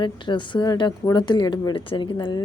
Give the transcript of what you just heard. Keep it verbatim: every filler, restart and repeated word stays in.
ഡ്രസ്സുകളുടെ കൂട്ടത്തിൽ ഇടം പിടിച്ച് എനിക്ക് നല്ല.